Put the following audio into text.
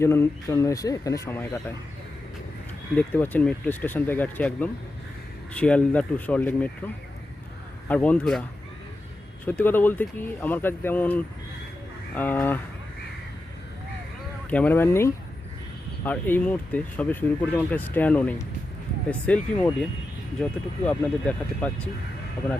জন্য এসে এখানে সময় কাটায়। দেখতে পাচ্ছেন মেট্রো স্টেশন থেকে যাচ্ছে একদম শিয়ালদা টু সল্টলেক মেট্রো। আর বন্ধুরা, সত্যি কথা বলতে কি, আমার কাছে তেমন ক্যামেরাম্যান নেই, আর এই মুহূর্তে সবে শুরু করছি, আমার কাছে স্ট্যান্ডও নেই, তাই সেলফি মোডে যতটুকু আপনাদের দেখাতে পাচ্ছি আপনারা।